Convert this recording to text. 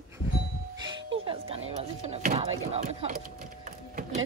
Ich weiß gar nicht, was ich für eine Farbe genommen habe.